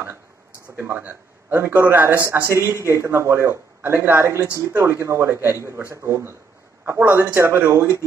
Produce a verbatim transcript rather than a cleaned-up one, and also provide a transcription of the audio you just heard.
സത്യം പറഞ്ഞാൽ. അത് മിക്കവാറും ഒരു അര അശരീരി കേൾക്കുന്ന പോലെയോ അല്ലെങ്കിൽ ആരെങ്കിലും ചീത്ത വിളിക്കുന്ന പോലെയൊക്കെ ആയിരിക്കും ഒരു പക്ഷെ തോന്നുന്നത്. അപ്പോൾ അതിന് ചിലപ്പോൾ രോഗി.